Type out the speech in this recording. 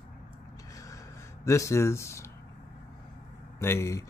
This is a